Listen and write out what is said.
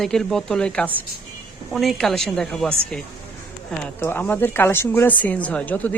Cycle বোতলের কাজ অনেক কালেকশন দেখাবো আজকে। হ্যাঁ, তো আমাদের কালেকশনগুলো চেঞ্জ হয় যতদিন।